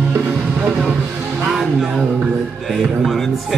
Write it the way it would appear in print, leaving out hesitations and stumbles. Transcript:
I know what they don't wanna tell.